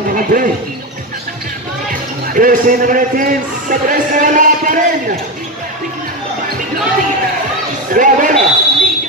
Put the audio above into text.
Mga Jersey number 18 sa tres, wala pa rin. Bola.